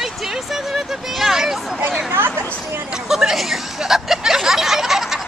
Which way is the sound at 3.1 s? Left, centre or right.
Centre.